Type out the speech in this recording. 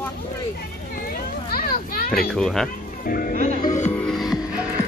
Pretty cool, huh?